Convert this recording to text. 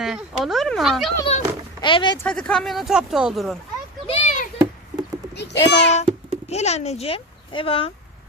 Olur mu? Evet, hadi kamyonu top doldurun. Bir, iki. Eva gel anneciğim. Eva.